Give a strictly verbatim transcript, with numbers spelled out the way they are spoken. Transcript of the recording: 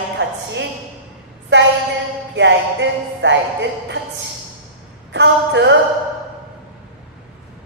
터치, side, behind, side, 터치. 카운트.